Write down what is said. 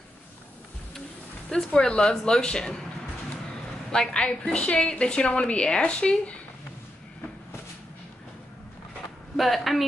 This boy loves lotion. Like, I appreciate that you don't want to be ashy, but